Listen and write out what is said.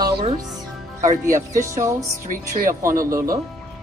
Flowers are the official street tree of Honolulu.